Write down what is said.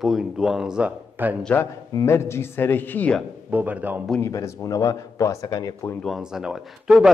point 12 50 مەرجی سەرەکییە بۆ بەردەوامبوونی بەرزبوونەوە بۆ ئاستەکانی 1.12 90. تۆی.